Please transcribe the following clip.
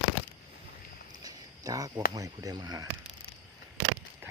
จักว่าฮอยผู้ใดมาหา